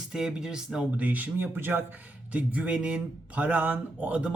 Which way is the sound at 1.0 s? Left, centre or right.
Right.